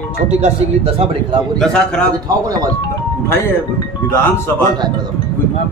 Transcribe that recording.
छोटी काशी की दशा बड़ी खराब हो रही है। दशा खराब। उठाओ कोई आवाज। उठाइए विधानसभा।